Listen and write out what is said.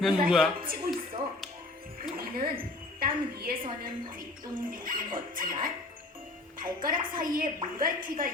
얘 누구야? 헤엄치고 있어. 우리는 땅 위에서는 뒤뚱뒤뚱 걷지만 발가락 사이에 물갈퀴가.